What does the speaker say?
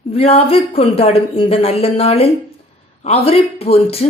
விழாவை கொண்டாடும் இந்த நல்ல நாளில் அவரை போன்று.